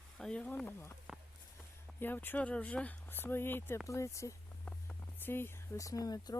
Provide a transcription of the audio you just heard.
А його нема. Я вчора вже в своїй теплиці цій 8-метровій.